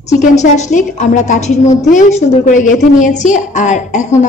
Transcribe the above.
Chicken shashlik আমরা কাঠির মধ্যে সুন্দর করে গেঁথে নিয়েছি। আর এখন